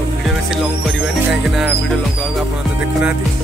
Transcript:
Video ବେଶୀ long କରିବାନି, କାହିଁକିନା ଭିଡ଼ିଓ ଲଙ୍ଗ୍ କଲାବେଳକୁ ଆପଣ ତ ଦେଖୁନାହାନ୍ତି।